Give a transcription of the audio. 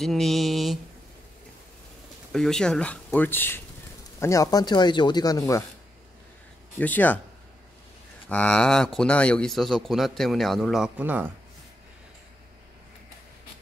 어딨니? 요시야, 일로와. 옳지. 아니, 아빠한테 와야지. 어디 가는 거야? 요시야. 아, 고나 여기 있어서 고나 때문에 안 올라왔구나.